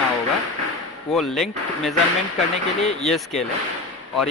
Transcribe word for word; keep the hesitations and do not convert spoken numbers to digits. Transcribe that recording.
होगा, वो length measurement करने के लिए ये स्केल है। और।